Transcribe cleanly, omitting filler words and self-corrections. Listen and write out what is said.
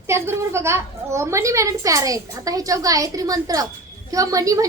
त्याचबरोबर बघा, मनी मॅग्नेट प्यार आहेत. आता ह्याच्यावर गायत्री मंत्र किंवा मनी.